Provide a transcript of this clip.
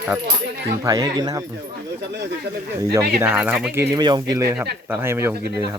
ครับกินไผ่ให้กินนะครับ นี่ยอมกินอาหารแล้วครับเมื่อกี้นี้ไม่ยอมกินเลยครับตัดให้ไม่ยอมกินเลยครับ